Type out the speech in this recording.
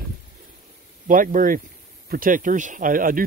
Blackberry protectors. I do